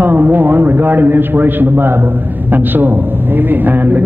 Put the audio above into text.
Psalm 1 regarding the inspiration of the Bible, and so on. Amen. And